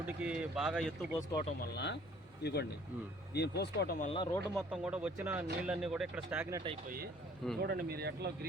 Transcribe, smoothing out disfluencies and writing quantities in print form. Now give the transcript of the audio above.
రోడ్డుకి బాగా ఎత్తు పోసుకోవటం వలన ఇదిగోండి, దీన్ని పోసుకోవటం వలన రోడ్డు మొత్తం కూడా వచ్చిన నీళ్ళన్నీ కూడా ఇక్కడ స్టాగ్నెట్ అయిపోయి చూడండి మీరు ఎట్లా.